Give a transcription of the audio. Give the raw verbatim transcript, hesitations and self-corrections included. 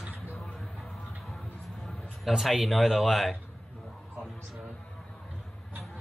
That's how you know though, eh? one hundred percent.